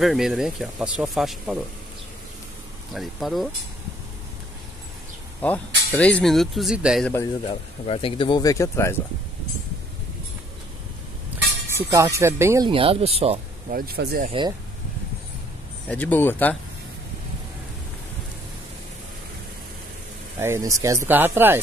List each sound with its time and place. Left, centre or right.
0.0 s speech: centre
2.9 s speech: centre
5.4 s speech: centre
7.8 s speech: left
11.3 s a sound: centre
11.7 s speech: centre
13.7 s speech: right
15.9 s speech: centre
20.3 s speech: centre